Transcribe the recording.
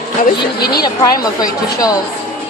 You need a primer for it to show.